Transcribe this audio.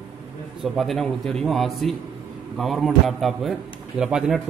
So பார்த்தீங்கன்னா உங்களுக்கு தெரியும், RC government laptop. இதில் பார்த்தீங்கன்னா